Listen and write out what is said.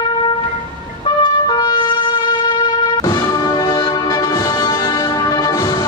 (no speech)